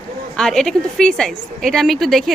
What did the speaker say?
আর এটা কিন্তু free size, এটা আমি একটু দেখিয়ে।